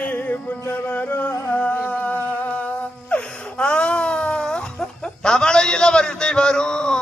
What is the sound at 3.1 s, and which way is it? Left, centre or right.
Wail, left.